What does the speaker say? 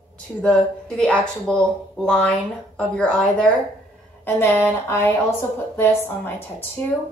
To the actual line of your eye there. And then I also put this on my tattoo.